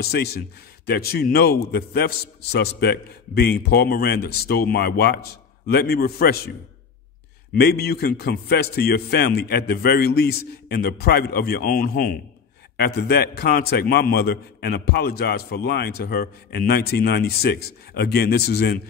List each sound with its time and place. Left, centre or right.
0.0 s a man's voice: left
7.5 s a man's voice: left